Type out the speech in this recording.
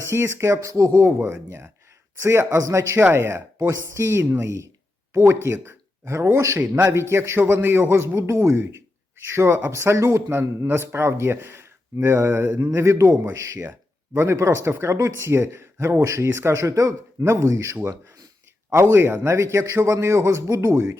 Російське обслуговування — це означає постійний потік грошей, навіть якщо вони його збудують, що абсолютно насправді невідомо ще. Вони просто вкрадуть ці гроші і скажуть: "От не вийшло". Але навіть якщо вони його збудують,